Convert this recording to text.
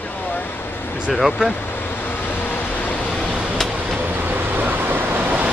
Is it open?